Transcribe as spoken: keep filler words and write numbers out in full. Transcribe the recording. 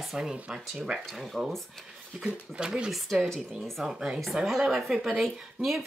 So I need my two rectangles. You can, they're really sturdy these, aren't they? So hello everybody, new